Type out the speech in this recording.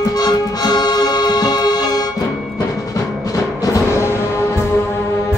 (no speech)